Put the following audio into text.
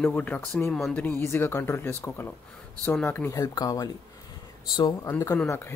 నువ్వు డ్రగ్స్ని మందుని ఈజీగా కంట్రోల్ చేసుకోగలవు. సో నాకు నీ హెల్ప్ కావాలి. సో అందుకని నువ్వు నాకు.